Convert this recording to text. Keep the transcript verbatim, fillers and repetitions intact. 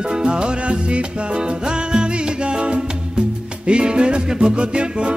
Ahora sí pa' toda la vida. Y verás que en poco tiempo.